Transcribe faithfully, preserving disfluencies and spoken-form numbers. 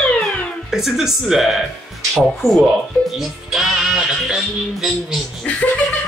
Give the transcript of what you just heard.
哎，真的是哎，好酷哦！